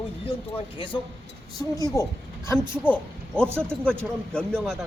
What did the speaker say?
1년 동안 계속 숨기고 감추고 없었던 것처럼 변명하다.